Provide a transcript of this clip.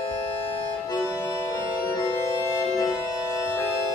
(no speech)